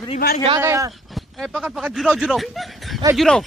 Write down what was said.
Free fire खेल रहा है यार। ए पकड़ पकड़, जुड़ो जुड़ो, ए जुड़ो।